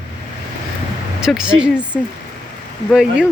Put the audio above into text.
Çok şirinsin. Bayıldım.